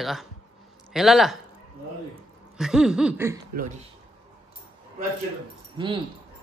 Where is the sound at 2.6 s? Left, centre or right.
Centre.